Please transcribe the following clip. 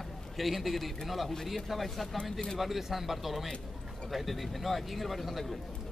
Que hay gente que te dice, no, la judería estaba exactamente en el barrio de San Bartolomé. Otra gente te dice, no, aquí en el barrio de Santa Cruz.